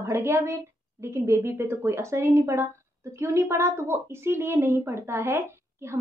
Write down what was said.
बढ़ गया वेट, लेकिन बेबी पे तो कोई असर ही नहीं पड़ा। तो क्यों नहीं पड़ा? तो वो इसीलिए नहीं पड़ता है कि हम।